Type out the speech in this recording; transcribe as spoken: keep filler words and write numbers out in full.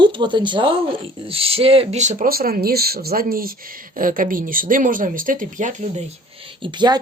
Тут потенціал ще більше просран, ніж в задній е, кабіні. Сюди можна вмістити п'ять людей. І п'ять.